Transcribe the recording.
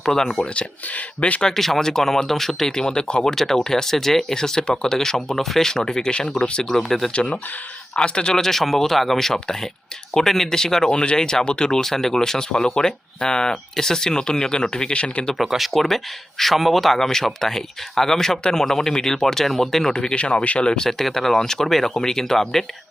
প্রদান করেছে। বেশ কয়েকটি সামাজিক গণমাধ্যম সূত্রে ইতিমধ্যে খবর যেটা উঠে আসছে যে এসএসসির পক্ষ থেকে সম্পূর্ণ fresh notification group C, group ডিদের জন্য আসতে চলেছে সম্ভবত আগামী সপ্তাহে। কোর্টের নির্দেশিকার অনুযায়ী যাবতীয় rules and regulations follow করে এসএসসির নতুন নিয়োগের নোটিফিকেশন কিন্তু প্রকাশ করবে সম্ভবত আগামী সপ্তাহেই। আগামী সপ্তাহের মোটামুটি মিডিল পর্যায়ের মধ্যেই notification official website থেকে তারা লঞ্চ করবে, এরকমই কিন্তু আপডেট।